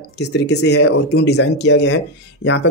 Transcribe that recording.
किस तरीके से है और क्यों डिज़ाइन किया गया है। यहाँ पे।